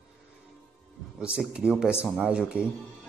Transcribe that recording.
Você cria o personagem, ok?